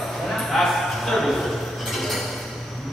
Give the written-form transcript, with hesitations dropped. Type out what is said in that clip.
Last service.